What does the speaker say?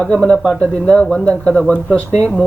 ಆಗಮನ ಪಾಠದಿಂದ ಒಂದು ಅಂಕದ ಒಂದು ಪ್ರಶ್ನೆ.